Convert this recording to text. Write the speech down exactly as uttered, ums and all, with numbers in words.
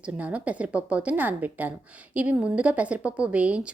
పెసరపప్పు అయితే నానబెట్టాను. ఇవి ముందుగా పెసరపప్పు వేయించు.